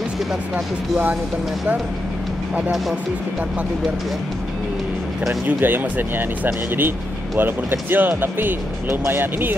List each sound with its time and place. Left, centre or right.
5.6 s speech: right